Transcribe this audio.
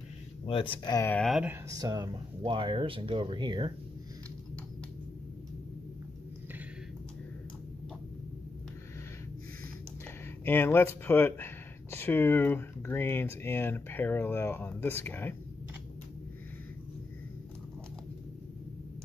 Let's add some wires and go over here. And let's put two greens in parallel on this guy.